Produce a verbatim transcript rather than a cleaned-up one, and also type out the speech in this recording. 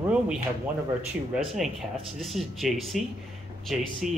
Room, we have one of our two resident cats. This is J C. J C.